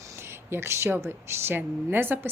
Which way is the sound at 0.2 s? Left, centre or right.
Right.